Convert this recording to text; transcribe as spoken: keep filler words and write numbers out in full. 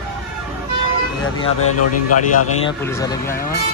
ये अभी यहाँ पे लोडिंग गाड़ी आ गई है, पुलिस वाले भी आए हुए हैं।